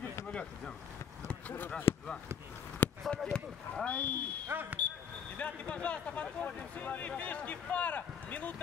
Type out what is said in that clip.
Раз, два. Ребятки, пожалуйста, подходим. Синие фишки в парах. Минутка.